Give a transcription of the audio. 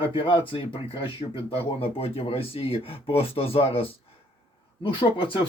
Операції прекращу Пентагона проти Росії просто зараз. Ну, що про це?